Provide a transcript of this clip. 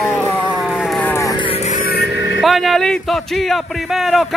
Pañalito Chía primero.